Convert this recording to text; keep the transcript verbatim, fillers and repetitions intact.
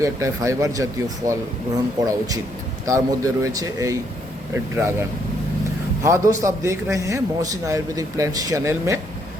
একটা ফাইবার জাতীয় ফল গ্রহণ করা উচিত। তার মধ্যে রয়েছে এই ড্রাগন। हाँ दोस्त, आप देख रहे हैं मोहसिन आयुर्वेदिक प्लांट्स चैनल में।